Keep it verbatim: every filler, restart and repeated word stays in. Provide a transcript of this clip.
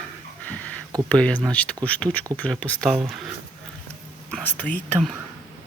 Купив я, значить, таку штучку, вже поставив. Вона стоїть там.